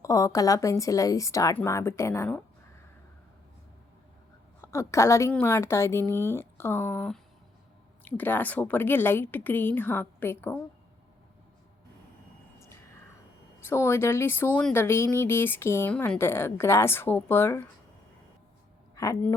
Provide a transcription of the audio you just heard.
Colour ಪೆನ್ಸಿಲಲ್ಲಿ start ಮಾಡಿಬಿಟ್ಟೆ ನಾನು. Colouring ಮಾಡ್ತಾಯಿದ್ದೀನಿ. ಗ್ರಾಸ್ ಹೋಪರ್ಗೆ ಲೈಟ್ ಗ್ರೀನ್ ಹಾಕಬೇಕು. ಸೊ ಇದರಲ್ಲಿ "Soon the rainy days came and grasshopper had no"